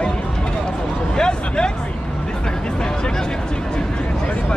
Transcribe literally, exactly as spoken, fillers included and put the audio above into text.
Yes, next. This time, this time. Check, check, check, check, check.